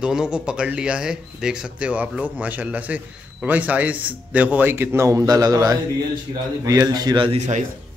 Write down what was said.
दोनों को पकड़ लिया है, देख सकते हो आप लोग माशाल्लाह से। और भाई साइज़ देखो भाई कितना उम्दा लग रहा है, real Shirazi size.